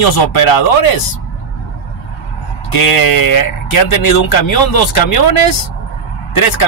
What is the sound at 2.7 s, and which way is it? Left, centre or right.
Speech, left.